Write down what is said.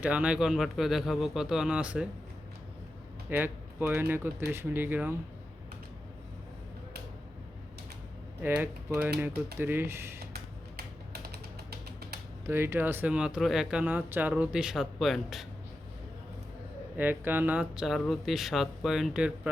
এটা আনায় কনভার্ট করে দেখাবো কত আনা আছে। 1.31 মিলিগ্রাম, 1.31। তো এইটা আছে মাত্র 1 আনা 4 রতি 7 পয়েন্ট, 1 আনা 4 রতি 7 পয়েন্টের।